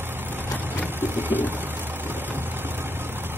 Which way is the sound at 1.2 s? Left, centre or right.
Right.